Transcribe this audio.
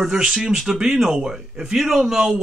There seems to be no way. If you don't know